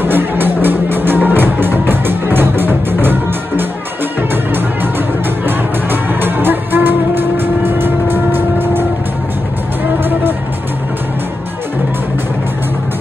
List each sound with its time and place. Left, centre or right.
0.0 s music: right
5.5 s music: right